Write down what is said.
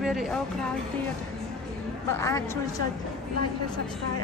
វីដេអូក្រោយទៀតបើអាចជួយចុច like និង Subscribe។